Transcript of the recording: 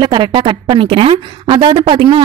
கரெக்டாக கட் பண்ணிக்கிறேன். அதாவது பார்த்தீங்கன்னா